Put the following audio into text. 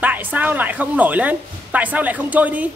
Tại sao lại không nổi lên? Tại sao lại không trôi đi?